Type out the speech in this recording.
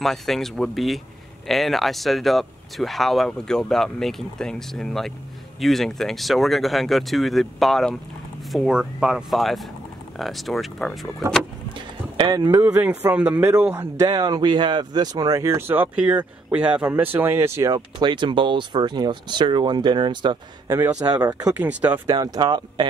My things would be, and I set it up to how I would go about making things and like using things. So we're gonna go ahead and go to the bottom five storage compartments real quick. And moving from the middle down, we have this one right here. So up here we have our miscellaneous, you know, plates and bowls for, you know, cereal and dinner and stuff. And we also have our cooking stuff down top.